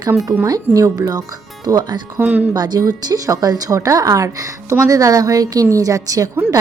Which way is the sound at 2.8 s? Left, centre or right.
Right.